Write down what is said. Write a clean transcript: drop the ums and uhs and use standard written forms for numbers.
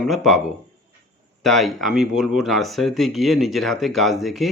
আমরা পাবো। তাই আমি বলবো নার্সারিতে গিয়ে নিজের হাতে গাছ দেখে।